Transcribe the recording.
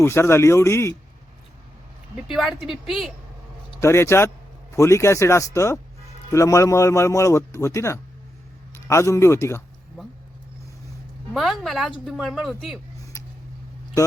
हुशार झाली एवढी. बीपी वाढती, बीपी. तर याच्यात फोलिक ॲसिड असतं. तुला मळमळ मळमळ होती ना, अजून बी होती का? मग मला अजून बी मळमळ होती. तर.